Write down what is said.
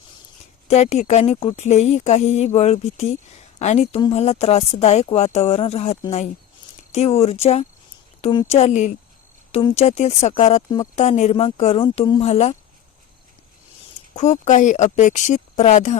त्या ठिकाणी कुठलेही काहीही बळभीती आणि तुम्हाला त्रासदायक वातावरण राहत नाही. ती ऊर्जा तुमच्यातील सकारात्मकता निर्माण करून तुम्हाला खूप काही अपेक्षित.